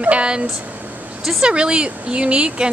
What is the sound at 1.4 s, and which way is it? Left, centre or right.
A woman's voice, centre.